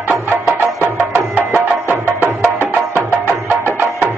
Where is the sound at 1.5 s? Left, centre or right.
Right.